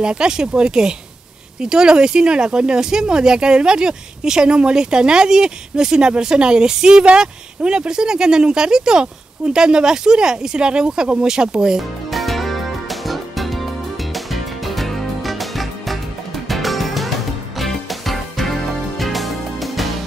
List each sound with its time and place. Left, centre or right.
0.0 s speech: centre
12.1 s music: centre